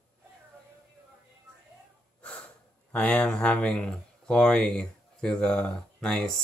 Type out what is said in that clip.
I am having glory through the nice.